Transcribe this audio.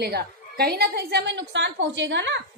कहीं ना कहीं से हमें नुकसान पहुंचेगा ना।